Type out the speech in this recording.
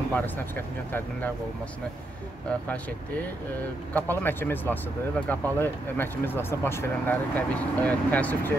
Barəsində həbs qəti imkan tədbirinin ləğv olunmasını xahiş etdi. Qapalı məhkəmə iclasıdır və qapalı məhkəmə iclasında baş verənləri təbii təəssüf ki,